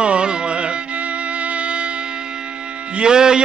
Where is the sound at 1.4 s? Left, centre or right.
Right.